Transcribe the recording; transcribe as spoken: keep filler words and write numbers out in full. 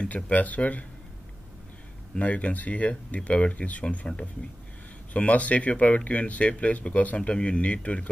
Enter password. Now you can see here the private key is shown in front of me. So must save your private key in safe place, because sometimes you need to recover.